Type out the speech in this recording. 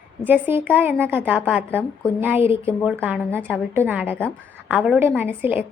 Jessica എന്ന കഥാപാത്രം കുഞ്ഞായിരിക്കുമ്പോൾ കാണുന്ന ചവിട്ടുനാടകം അവളുടെ മനസ്സിൽ.